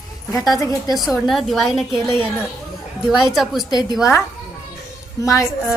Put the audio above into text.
घटाचं घेते सोनं, दिवाळीनं केलं येणं, दिवाळीचा पुसते दिवा. माय.